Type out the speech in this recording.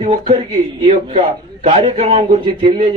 ఒక్కరికి ఈ యొక్క కార్యక్రమం గురించి.